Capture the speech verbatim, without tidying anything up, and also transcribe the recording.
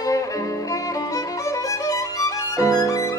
(no speech)